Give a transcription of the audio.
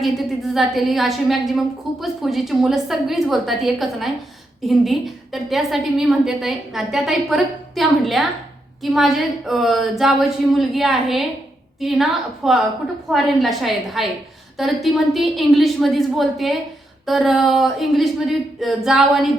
घेते तिथं जातेली. अशी मॅक्झिमम खूपच फौजीची मुलं सगळीच बोलतात, एकच नाही हिंदी. तर त्यासाठी मी म्हणते ताई, आणि त्या ताई परत त्या म्हणल्या की माझे जावची मुलगी आहे, ती ना कुठं फॉरेनला शाळेत आहे, तर ती म्हणती इंग्लिशमध्येच बोलते. तर इंग्लिशमध्ये जाव आणि.